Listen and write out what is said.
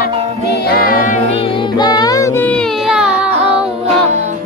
Bi ahli badri ya Allah.